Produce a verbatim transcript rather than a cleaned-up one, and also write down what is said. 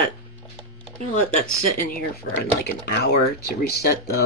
I'm gonna let that sit in here for like an hour to reset the